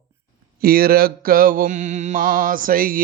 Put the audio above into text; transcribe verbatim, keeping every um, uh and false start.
இறக்கவும் ஆசை.